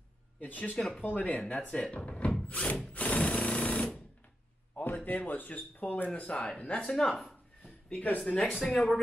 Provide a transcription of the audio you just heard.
It's just going to pull it in, that's it. All it did was just pull in the side, and that's enough, because the next thing that we're